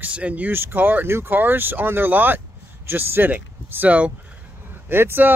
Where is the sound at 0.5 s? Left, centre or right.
Right.